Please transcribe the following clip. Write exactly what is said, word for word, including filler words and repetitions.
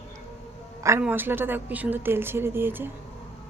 আর মশলাটা দেখো কি সুন্দর তেল ছেড়ে দিয়েছে।